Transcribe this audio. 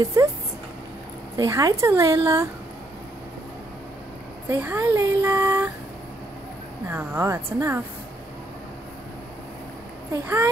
Kisses? Say hi to Layla. Say hi, Layla. No, that's enough. Say hi,